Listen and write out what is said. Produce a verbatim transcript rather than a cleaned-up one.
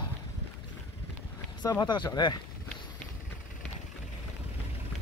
さあ、またかしらね。